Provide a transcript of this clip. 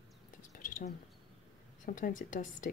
Just put it on. Sometimes it does stick.